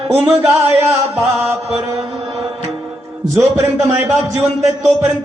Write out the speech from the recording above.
उमगाया बापर. जोपर्यंत मायबाप जिवंत आहेत तोपर्यंत.